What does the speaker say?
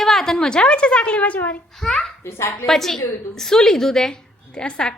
લેવા તને મજા આવે છે શાક લેવા જવાની? તે શાક લેવા પછી શું જોયું તું? શું લીધું તે ત્યાં શાક?